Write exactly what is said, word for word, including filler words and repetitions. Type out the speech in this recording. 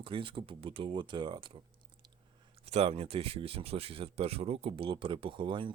Українського побутового театру. В травні тисяча вісімсот шістдесят першого року було перепоховання.